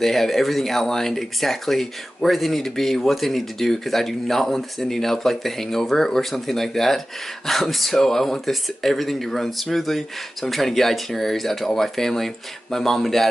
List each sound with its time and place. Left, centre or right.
0.0 s speech: centre